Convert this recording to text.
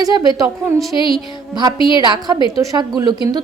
যাবে তখন সেই ভাপিয়ে রাখা বেতো শাকগুলো কিন্তু।